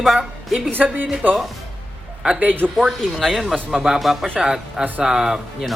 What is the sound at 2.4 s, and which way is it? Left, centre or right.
Speech, right.